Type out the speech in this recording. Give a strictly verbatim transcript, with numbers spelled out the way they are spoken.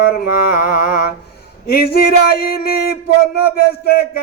মা। ইজরাইলি পণ্য বেচতে।